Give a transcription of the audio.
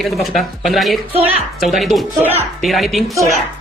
तुम्ही शकता. 15 आणि 1? 16. 14 आणि 2? 16. 13 आणि 3? 16.